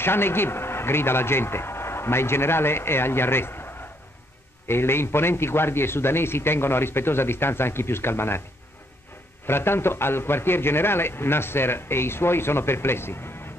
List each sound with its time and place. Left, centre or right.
0.0 s a man's voice: left
9.5 s a man's voice: left